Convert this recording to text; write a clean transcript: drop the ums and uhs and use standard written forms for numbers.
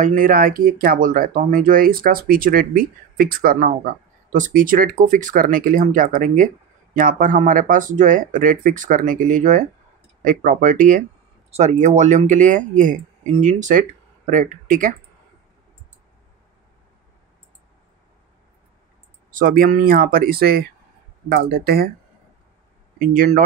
नहीं रहा है कि ये क्या बोल रहा है, तो हमें जो है इसका स्पीच रेट भी फिक्स करना होगा। तो स्पीच रेट को फिक्स करने के लिए हम क्या करेंगे, यहाँ पर हमारे पास जो है रेट फिक्स करने के लिए जो है एक प्रॉपर्टी है, सॉरी ये वॉल्यूम के लिए है, ये है engine set rate, ठीक है। सो अभी हम यहाँ पर इसे डाल देते हैं इंजन।